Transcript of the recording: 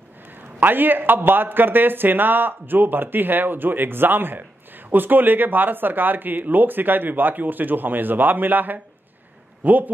आइए अब बात करते हैं सेना जो भर्ती है, जो एग्जाम है, उसको लेके भारत सरकार की लोक शिकायत विभाग की ओर से जो हमें जवाब मिला है वो।